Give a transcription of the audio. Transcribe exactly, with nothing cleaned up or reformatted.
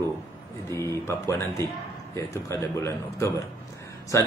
Di Papua nanti, yaitu pada bulan Oktober. Saat